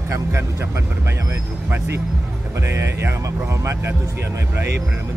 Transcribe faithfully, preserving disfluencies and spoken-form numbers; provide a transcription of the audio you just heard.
Rakamkan ucapan berbanyak-banyak terima kasih kepada Yang Amat Berhormat Datuk Seri Anwar Ibrahim, Perdana.